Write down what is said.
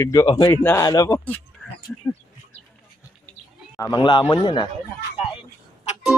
Okay na, ano po. Tamang lamon yan ah.